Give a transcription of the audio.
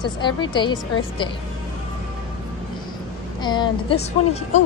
It says every day is Earth Day. And this one, oh,